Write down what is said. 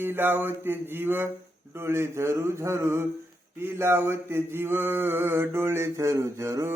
लावते जीव डोळे झरू झरू, ती लावते जीव डोळे झरू झरू.